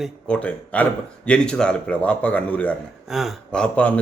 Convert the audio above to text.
കോട്ടയം, ആലപ്പുഴ. ജനിച്ചത് ആലപ്പുഴ. വാപ്പ കണ്ണൂരുകാരനാണ്. വാപ്പ അന്ന്.